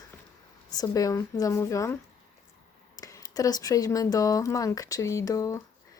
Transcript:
Sobie ją zamówiłam. Teraz przejdźmy do mang, czyli do